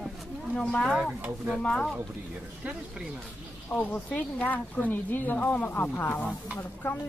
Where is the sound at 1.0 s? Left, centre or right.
Centre.